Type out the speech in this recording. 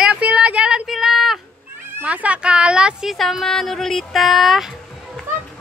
Ayo Pila, jalan Pila. Masa kalah sih sama Nurulita?